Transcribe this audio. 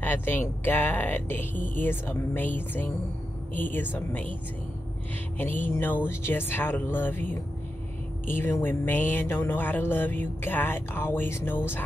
I thank God that he is amazing. He is amazing. And he knows just how to love you. Even when man don't know how to love you, God always knows how.